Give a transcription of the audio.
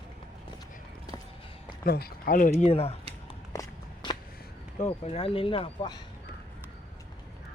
அண்ணா, கால் வலிக்குதுண்ணா. ஓ, கொஞ்ச நேரம் நில்லுண்ணா அப்பா.